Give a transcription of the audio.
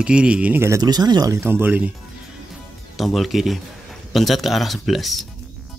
Kiri. Ini gak ada tulisannya soalnya tombol ini. Tombol kiri. Pencet ke arah 11.